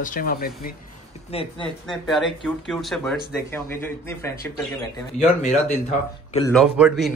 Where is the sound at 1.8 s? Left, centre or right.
Centre.